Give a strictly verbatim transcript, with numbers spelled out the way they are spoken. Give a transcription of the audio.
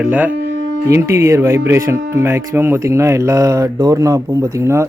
இல்லை. Interior vibration maximum பார்த்திங்கன்னா எல்லா டோர் நாப்பும் பார்த்திங்கன்னா.